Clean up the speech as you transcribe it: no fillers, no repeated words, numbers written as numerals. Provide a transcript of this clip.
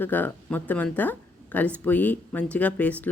మొత్తం అంతా కలిసిపోయి మంచిగా పేస్ట్.